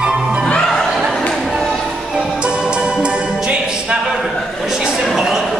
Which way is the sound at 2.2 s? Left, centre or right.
Centre.